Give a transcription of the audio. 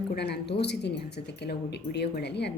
ಕೂಡ ನಾನು ತೋರಿಸಿದ್ದೀನಿ ಅನಿಸುತ್ತೆ ಕೆಲವು ವಿಡಿಯೋಗಳಲ್ಲಿ.